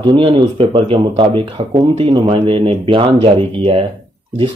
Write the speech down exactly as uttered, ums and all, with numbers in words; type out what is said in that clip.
दुनिया न्यूज़पेपर के मुताबिक हुकूमती नुमाइंदे ने बयान जारी किया है, जिस।